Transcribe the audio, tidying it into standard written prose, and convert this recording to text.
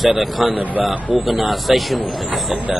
That are kind of organisational things that.